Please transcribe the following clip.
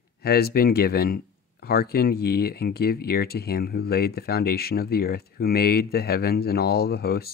Has been given. Hearken ye, and give ear to him who laid the foundation of the earth, who made the heavens and all the hosts.